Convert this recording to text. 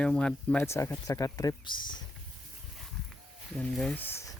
Yung mga mates at saka trips. Yan guys.